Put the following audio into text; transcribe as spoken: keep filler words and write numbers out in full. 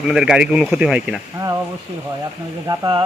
আপনাদের গাড়ি কোনো ক্ষতি হয় কিনা? হ্যাঁ, অবশ্যই হয়। আপনার যে গাতা।